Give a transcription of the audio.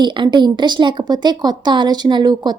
అంటే ఇంట్రెస్ట్ లేకపోతే కొత్త ఆలోచనలు, కొత్త